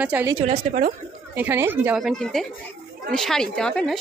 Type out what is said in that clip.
চাইলেই চলে আসতে পারো এখানে জামা প্যান্ট কিনতে, মানে শাড়ি, জামা প্যান্ট না।